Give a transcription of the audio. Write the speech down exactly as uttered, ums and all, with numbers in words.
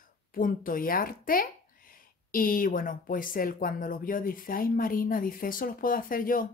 Punto y Arte. Y bueno, pues él cuando lo vio dice, ay Marina, dice, ¿eso los puedo hacer yo?